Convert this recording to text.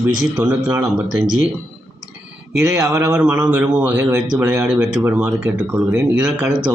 BC 9455. இதை அவரவர் மனம் விரும்பும் வகையில் வைத்து விளையாடி வெற்றி பெறுமாறு கேட்டுக்கொள்கிறேன். இதற்கடுத்து.